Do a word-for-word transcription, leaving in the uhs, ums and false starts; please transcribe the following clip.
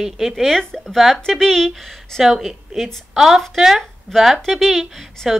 It is verb to be. So it's after verb to be. So.